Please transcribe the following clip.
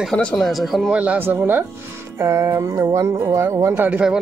এইখনে চলাই আছোঁ। এইখন মই লাষ্ট আপোনাৰ 135ত।